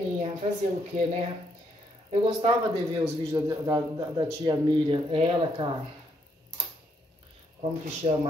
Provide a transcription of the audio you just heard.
Fazer o quê, né? Eu gostava de ver os vídeos da tia Miriam, ela, cara. Como que chama?